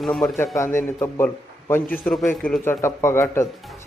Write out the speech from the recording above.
नंबरच्या कांद्याने तब्बल 25 रुपये किलोचा टप्पा गाठत.